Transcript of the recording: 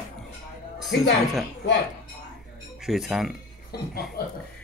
私房菜，水蚕。